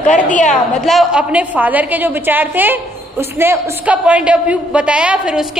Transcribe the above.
कर दिया। मतलब अपने फादर के जो विचार थे उसने उसका point of view बताया, फिर उसके।